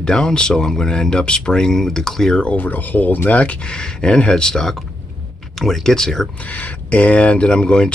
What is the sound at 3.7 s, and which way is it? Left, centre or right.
Speech, centre.